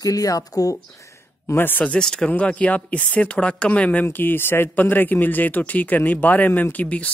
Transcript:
के लिए आपको मैं सजेस्ट करूंगा कि आप इससे थोड़ा कम mm की, शायद 15 की मिल जाए तो ठीक है, नहीं 12 mm की भी।